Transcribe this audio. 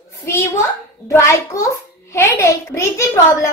Fever, dry cough, headache, breathing problem.